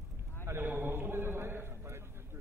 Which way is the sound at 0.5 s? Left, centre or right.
Right.